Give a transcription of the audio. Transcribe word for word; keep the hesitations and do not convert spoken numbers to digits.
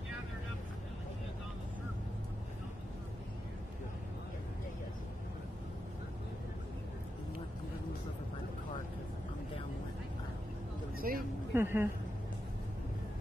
You know what? I'm gonna move over by the car because I'm downwind. I'm gonna be See? downwind. Mm-hmm.